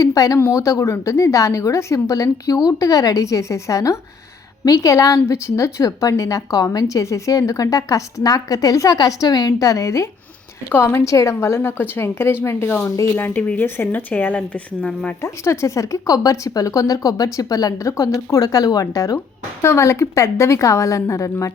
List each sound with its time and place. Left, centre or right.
0.0 s a sound: left
0.5 s a woman's voice: left
10.7 s a woman's voice: left
11.0 s a woman's voice: left; by 15.1 s centre
15.2 s a woman's voice: left